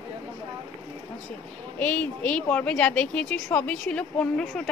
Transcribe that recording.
আচ্ছা, এই পর্বে যা দেখিয়েছি সবই ছিল 1500।